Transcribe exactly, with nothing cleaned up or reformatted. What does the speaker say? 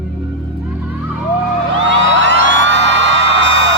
(no speech)